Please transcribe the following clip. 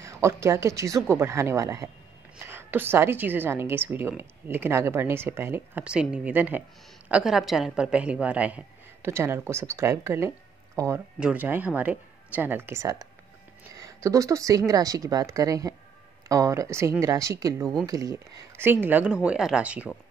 और क्या क्या चीज़ों को बढ़ाने वाला है, तो सारी चीज़ें जानेंगे इस वीडियो में। लेकिन आगे बढ़ने से पहले आपसे निवेदन है, अगर आप चैनल पर पहली बार आए हैं तो चैनल को सब्सक्राइब कर लें और जुड़ जाएं हमारे चैनल के साथ। तो दोस्तों, सिंह राशि की बात कर रहे हैं और सिंह राशि के लोगों के लिए सिंह लग्न हो या राशि हो,